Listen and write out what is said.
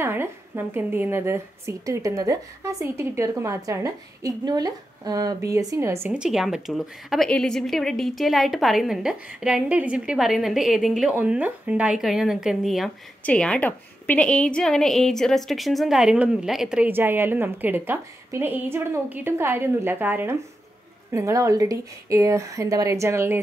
ആണ് നമുക്ക് എന്ത് ചെയ്യുന്നത്, സീറ്റ് കിട്ടുന്നത്. ആ സീറ്റ് കിട്ടിയവർക്ക് മാത്രമാണ് ഇഗ്നോയിൽ BSc nursing ചെയ്യാൻ പറ്റുള്ളൂ. അപ്പോൾ എലിജിബിലിറ്റി ഇവിടെ ഡീറ്റെയിൽ ആയിട്ട് പറയുന്നുണ്ട്. രണ്ട് എലിജിബിലിറ്റി പറയുന്നുണ്ട്. ഏതെങ്കിലും ഒന്ന് ഉണ്ടായിക്കഴിഞ്ഞാൽ നിങ്ങൾക്ക് എന്ത് ചെയ്യാം കേട്ടോ. പിന്നെ ഏജ്, അങ്ങനെ ഏജ് റെസ്ട്രിക്ഷൻസും കാര്യങ്ങളൊന്നുമില്ല. എത്ര ഏജ് ആയാലും നമുക്ക് എടുക്കാം. പിന്നെ ഏജ് ഇവിടെ നോക്കിയിട്ടും കാര്യമൊന്നുമില്ല. കാരണം നിങ്ങൾ ഓൾറെഡി എന്താ പറയുക, ജനറൽ.